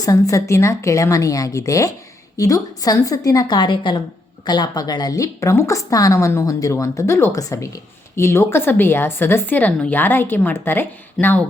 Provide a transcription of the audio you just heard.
ಸಂಸತ್ತಿನ ಕೆಳಮನೆಯಾಗಿದೆ. ಇದು ಸಂಸತ್ತಿನ ಕಾರ್ಯಕಲಾಪಗಳಲ್ಲಿ ಪ್ರಮುಖ ಸ್ಥಾನವನ್ನು ಹೊಂದಿರುವಂಥದ್ದು ಲೋಕಸಭೆಗೆ. ಈ ಲೋಕಸಭೆಯ ಸದಸ್ಯರನ್ನು ಯಾರು ಆಯ್ಕೆ ಮಾಡ್ತಾರೆ? ನಾವು.